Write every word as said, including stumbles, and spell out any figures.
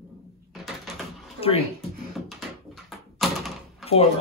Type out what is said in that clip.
Three. Four.